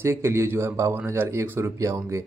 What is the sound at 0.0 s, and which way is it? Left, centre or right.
Speech, right.